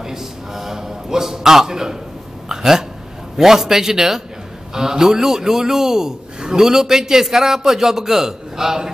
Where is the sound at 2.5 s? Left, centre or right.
Centre.